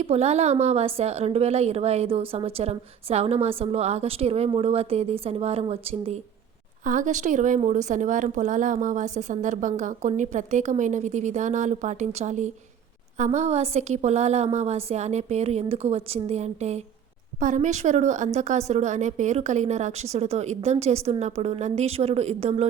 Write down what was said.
పొలాల అమావాస్య 2025 సంవత్సరం శ్రావణ మాసంలో ఆగస్టు 23వ తేదీ శనివారం వచ్చింది. ఆగస్టు 23 శనివారం పొలాల అమావాస్య సందర్భంగా కొన్ని ప్రత్యేకమైన విధి విధానాలు పాటించాలి. అమావాస్యకి పొలాల అమావాస్య అనే పేరు ఎందుకు వచ్చింది అంటే, పరమేశ్వరుడు అంధకాసురుడు అనే పేరు కలిగిన రాక్షసుడితో యుద్ధం చేస్తున్నప్పుడు నందీశ్వరుడు యుద్ధంలో.